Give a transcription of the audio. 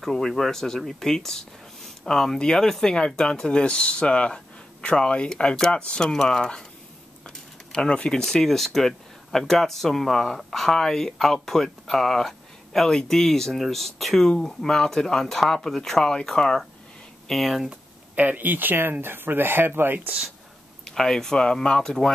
Will reverse as it repeats. The other thing I've done to this trolley, I've got some, I don't know if you can see this good, I've got some high output LEDs, and there's two mounted on top of the trolley car, and at each end for the headlights I've mounted one.